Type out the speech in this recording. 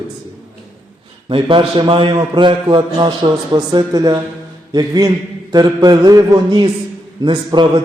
Найперше маємо приклад нашого Спасителя, як Він терпеливо ніс несправедливість.